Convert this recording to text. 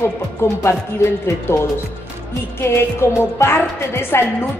Compartido entre todos y que como parte de esa lucha.